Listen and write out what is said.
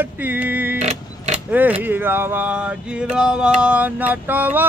ए हीरावा जीरावा Natwa.